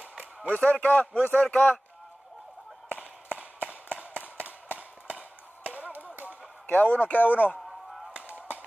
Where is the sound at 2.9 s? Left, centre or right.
Right.